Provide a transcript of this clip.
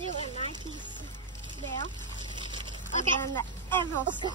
Do a 9 piece there. Okay. And then everyone.